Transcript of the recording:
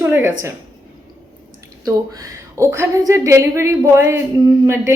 চলে গেছে। তো ওখানে যে ডেলিভারি বয়।